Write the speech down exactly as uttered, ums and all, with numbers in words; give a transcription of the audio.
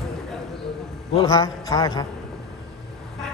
गोल खा खा खा।